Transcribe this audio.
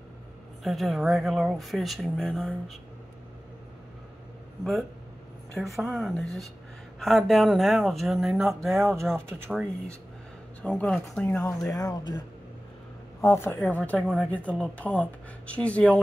They're just regular old fishing minnows. But they're fine. They just hide down in algae and they knock the algae off the trees. So I'm going to clean all the algae off of everything when I get the little pump. She's the only